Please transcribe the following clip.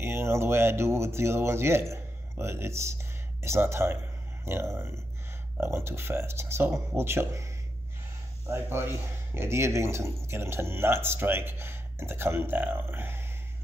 You know, the way I do it with the other ones, yeah. But it's not time, you know, and I went too fast. So we'll chill. All right, buddy. The idea being to get him to not strike and to come down.